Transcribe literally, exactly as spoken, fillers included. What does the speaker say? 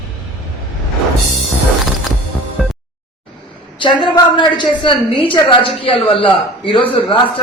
చంద్రబాబు నాయుడు చేసిన నీచ రాజకీయాల వల్ల ఈరోజు రాష్ట్ర.